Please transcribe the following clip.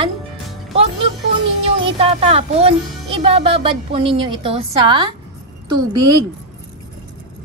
Huwag niyo po ninyong itatapon. Ibababad po ninyo ito sa tubig.